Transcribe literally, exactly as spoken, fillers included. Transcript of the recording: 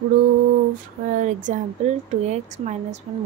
ఇప్పుడు for example two x minus one.